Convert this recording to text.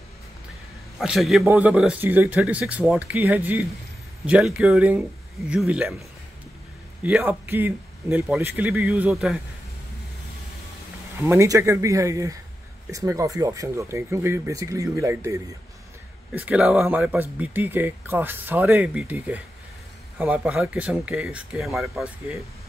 अच्छा, ये बहुत ज़बरदस्त चीज़ है, 36 वाट की है जी, jail curing UV lamp. ये आपकी नेल पॉलिश के लिए भी यूज़ होता है, मनी चेकर भी है ये। इसमें काफ़ी ऑप्शंस होते हैं क्योंकि ये basically UV light दे रही है। इसके अलावा हमारे पास बीटी के का सारे बीटी के हमारे पास हर किस्म के इसके हमारे पास ये।